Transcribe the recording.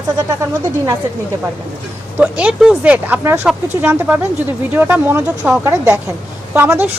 5000 টাকার মধ্যে dinner set নিতে পারবেন। তো A to Z আপনারা সব কিছু জানতে পারবেন যদি ভিডিওটা মনোযোগ সহকারে দেখেন। তো আমাদের।